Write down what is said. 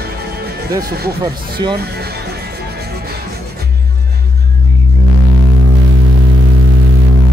De subwoofer Sion.